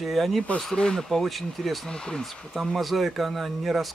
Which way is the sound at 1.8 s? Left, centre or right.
Centre.